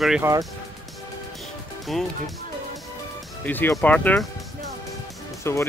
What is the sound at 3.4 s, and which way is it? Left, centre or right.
Speech, centre.